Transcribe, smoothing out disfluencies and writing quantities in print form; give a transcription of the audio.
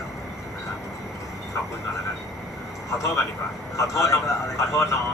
นะครับขอบคุณก่อนแล้วกัน ขอโทษก่อนดีกว่า ขอโทษน้องขอโทษน้อง